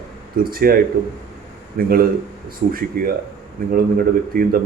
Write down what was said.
തീർച്ചയായിട്ടും നിങ്ങൾ സൂക്ഷിക്കുക. നിങ്ങളും നിങ്ങളുടെ വ്യക്തിയും തമ്മിൽ.